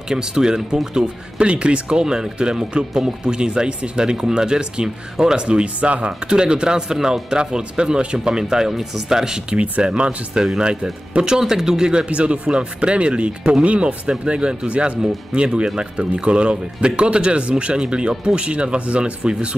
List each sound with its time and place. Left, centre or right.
0.1 s speech: centre; by 6.1 s right
6.2 s speech: right
9.6 s speech: right
11.3 s speech: centre
12.1 s speech: right